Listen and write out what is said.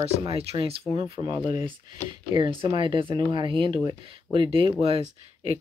Somebody transformed from all of this here, and somebody doesn't know how to handle it. What it did was it